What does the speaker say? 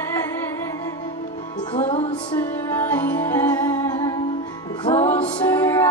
The closer I am, the closer.